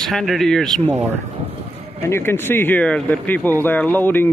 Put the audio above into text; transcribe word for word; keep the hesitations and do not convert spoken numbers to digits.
hundred years more. And you can see here the people, they are loading.